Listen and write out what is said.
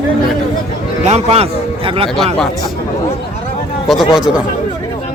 দাম 5, 1 লাখ। 1 লাখ 5। কত কত দাম?